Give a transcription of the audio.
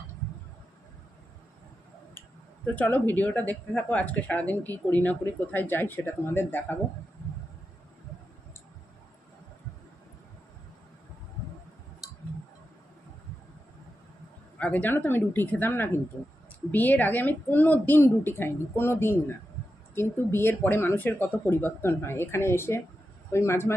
তো চলো ভিডিওটা দেখতে থাকো, আজকে সারাদিন কী করি না করি, কোথায় যাই সেটা তোমাদের দেখাবো। আগে জানো তো আমি রুটি খেতাম না, কিন্তু বিয়ের আগে আমি কোনো দিন রুটি খাইনি, কোনো দিন না। কিন্তু বিয়ের পরে মানুষের কত পরিবর্তন হয়। এখানে এসে ওই মাঝে মাঝে।